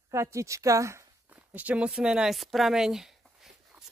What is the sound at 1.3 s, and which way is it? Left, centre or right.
Walk, right.